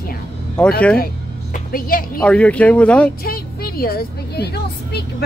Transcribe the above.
Okay. But yet you, Are you okay with that? You take videos, but you don't speak about.